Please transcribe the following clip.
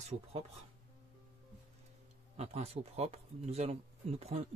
Pinceau propre. Un pinceau propre. Nous